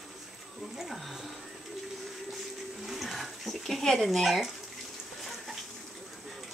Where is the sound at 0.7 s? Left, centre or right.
Centre.